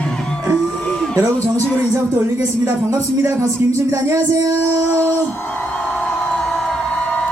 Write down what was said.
여러분, 정식으로 인사부터 올리겠습니다. 반갑습니다. 가수 김민수입니다. 안녕하세요.